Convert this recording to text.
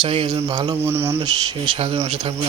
চাই একজন ভালো মনের মানুষ, সে সারা জীবন থাকবে।